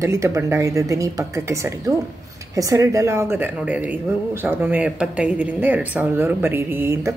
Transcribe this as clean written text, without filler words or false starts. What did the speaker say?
ದಲಿತ ಬಂಡಾಯದ ದನಿ ಪಕ್ಕಕ್ಕೆ ಸರಿದು ಹೆಸರಿಡಲಾಗದ, ನೋಡಿ ಅದು ಇವು 1975ರಿಂದ 2000ದವರೆಗೆ ಬರೀರಿ ಅಂತ.